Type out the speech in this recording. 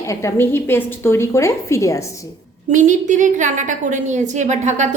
একটা মিহি পেস্ট তৈরি করে ফিরে আসছি। মিনিট তিনেক রান্নাটা করে নিয়েছি। এবার ঢাকা।